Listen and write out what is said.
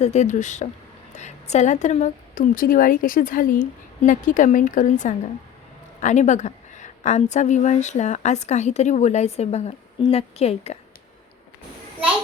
ते दृश्य. चला तर मग, तुमची दिवाळी कशी झाली नक्की कमेंट करून सांगा. आणि बघा, आमचा विवांशला आज काहीतरी बोलायचं आहे, बघा, नक्की ऐका. लाईक.